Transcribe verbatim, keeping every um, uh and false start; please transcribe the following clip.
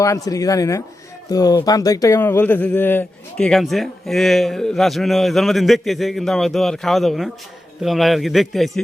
আনছে নাকি জানি না। তো পান তো একটা আমার বলতেছে যে কেক আনছে, এ রাসমিন জন্মদিন দেখতে এসে, কিন্তু আমার তো আর খাওয়া যাবে না, তো আমরা আর কি দেখতে আইছি।